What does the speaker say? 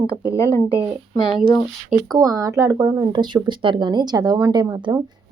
ఇంకా పిల్లలంటే మ్యాక్సిమం ఎక్కువ ఆటలు ఆడుకోవడంలో ఇంట్రెస్ట్ చూపిస్తారు, కానీ చదవమంటే మాత్రం.